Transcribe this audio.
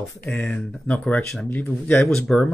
And no correction, I believe it was Burma.